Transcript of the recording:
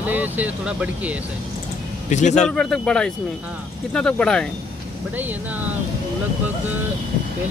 पहले से थोड़ा बढ़ के है ऐसा है। पिछले साल रुपये तक बढ़ा इसमें? हाँ। कितना तक बढ़ा है? बढ़ा ही है ना, लगभग।